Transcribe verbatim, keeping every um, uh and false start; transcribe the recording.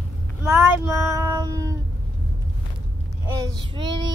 My mom is really.